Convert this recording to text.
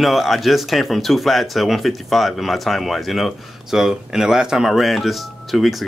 I just came from 2 flat to 155 in my time wise, you know. So, and the last time I ran just 2 weeks ago.